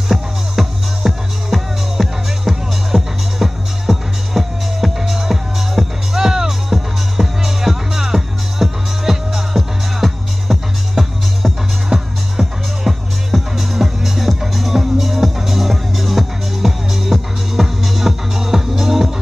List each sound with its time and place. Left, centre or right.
0.1 s music: centre